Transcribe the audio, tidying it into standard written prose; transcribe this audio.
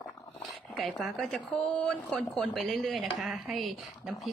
ไก่ฟ้าก็จะคนคนคนไปเรื่อยๆนะคะ ให้น้ำพริก